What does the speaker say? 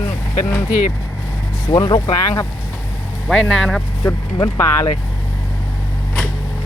เป็นที่ สวนรกร้างครับ ไว้นานครับ จนเหมือนป่าเลย